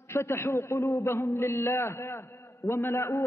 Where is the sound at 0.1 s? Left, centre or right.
Left.